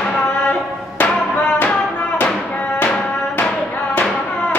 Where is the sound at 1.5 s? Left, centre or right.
Left.